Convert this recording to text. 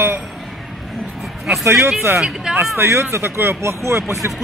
Остается такое плохое послевкусие.